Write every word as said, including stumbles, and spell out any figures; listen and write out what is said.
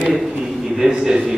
Peti i deseti.